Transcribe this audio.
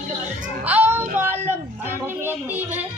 आओ बालक।